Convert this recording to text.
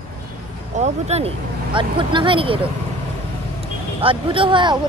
অভূত নি? অদ্ভুত নহয় নেকি এইটো? অদ্ভুতো হয়।